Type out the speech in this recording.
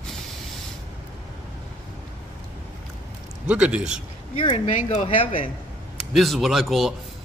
Look at this. You're in mango heaven. This is what I call